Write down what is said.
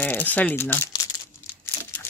Солидно.